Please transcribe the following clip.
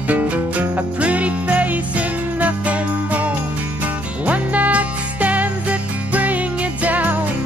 A pretty face and nothing more. One night stands that bring you down.